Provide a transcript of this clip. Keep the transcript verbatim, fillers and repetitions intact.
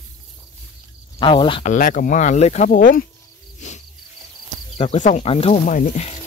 เอาละอันแรกก็มาเลยครับผม แต่ก็สองอันครับผมไม้นี้